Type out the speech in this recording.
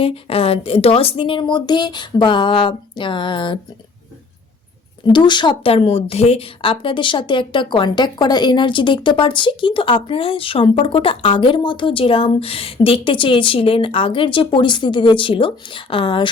10 দিনের মধ্যে বা 2 সপ্তাহের মধ্যে আপনাদের সাথে একটা কন্ট্যাক্ট করার এনার্জি দেখতে পাচ্ছি। কিন্তু আপনারা সম্পর্কটা আগের মতো যেরম দেখতে চেয়েছিলেন, আগের যে পরিস্থিতিতে ছিল।